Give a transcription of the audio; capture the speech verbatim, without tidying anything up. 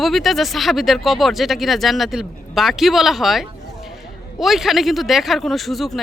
নববীতে যে সাহাবীদের কবর, যেটা কিনা জান্নাতুল বাকি বলা হয়, ওইখানে কিন্তু দেখার কোনো সুযোগ নাই।